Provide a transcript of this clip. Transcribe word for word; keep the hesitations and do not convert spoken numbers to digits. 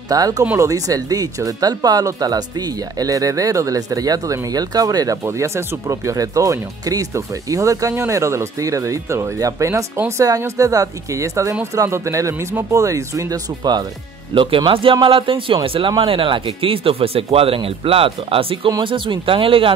Tal como lo dice el dicho, de tal palo tal astilla, el heredero del estrellato de Miguel Cabrera podría ser su propio retoño, Christopher, hijo del cañonero de los Tigres de Detroit, de apenas once años de edad y que ya está demostrando tener el mismo poder y swing de su padre. Lo que más llama la atención es la manera en la que Christopher se cuadra en el plato, así como ese swing tan elegante.